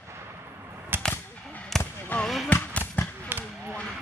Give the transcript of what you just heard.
All of them except for one of